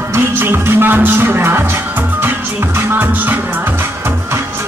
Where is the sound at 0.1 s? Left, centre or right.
Right.